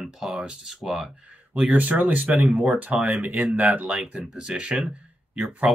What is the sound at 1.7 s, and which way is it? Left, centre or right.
Speech, right.